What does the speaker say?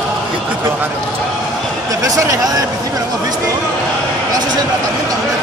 Y están trabajando mucho. Defensa arriesgada desde el principio, lo hemos visto. Clases de tratamiento.